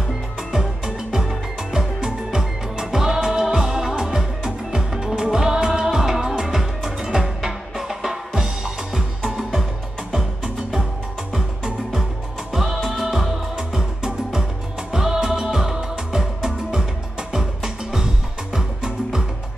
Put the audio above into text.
(no speech)